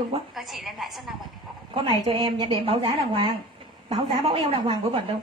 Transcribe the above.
Quá. Có chị lên mã số 5 ạ. Con này cho em nhé, để em báo giá đàng hoàng. Báo giá báo eo đàng hoàng có vẩn đâu.